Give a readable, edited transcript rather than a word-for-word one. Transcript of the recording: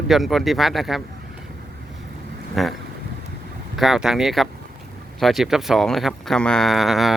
ถยนต์พลธิพัฒน์นะครับ เข้าทางนี้ครับ ซอย10/2นะครับ เข้ามา